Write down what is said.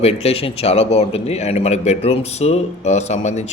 Ventilation చాలా బాగుంటుంది. And మనకి బెడ్రూమ్స్ సంబంధించి.